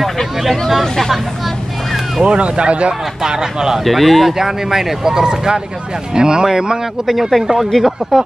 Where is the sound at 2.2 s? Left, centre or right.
Right.